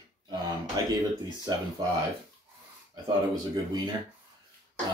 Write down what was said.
I gave it the 7.5. I thought it was a good wiener.